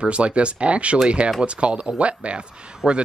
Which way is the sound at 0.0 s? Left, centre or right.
Right.